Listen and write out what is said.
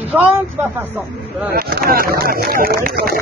رانت و فساد.